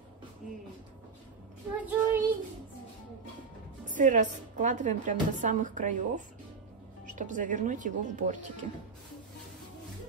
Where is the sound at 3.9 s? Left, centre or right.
Right.